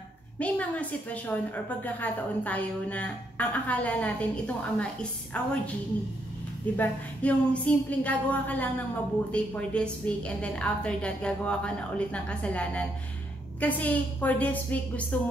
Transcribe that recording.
May mga sitwasyon or pagkakataon tayo na ang akala natin itong ama is our genie. Diba? Yung simpleng gagawa ka lang ng mabuti for this week and then after that gagawa ka na ulit ng kasalanan. Kasi for this week gusto mo